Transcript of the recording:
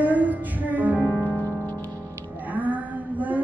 True. I love.